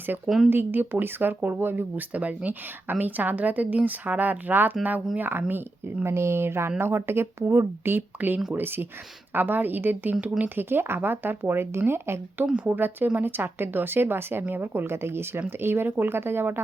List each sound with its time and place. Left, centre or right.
0.3 s speech: centre
0.5 s a woman's voice: right
12.5 s a woman's voice: right